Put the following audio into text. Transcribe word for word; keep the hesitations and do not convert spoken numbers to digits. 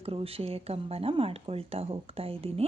Crochet ಕಂಬನ ಮಾಡ್ಕೊಳ್ತಾ ಹೋಗ್ತಾ ಇದ್ದೀನಿ.